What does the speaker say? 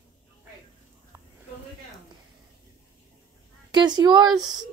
Guess you are.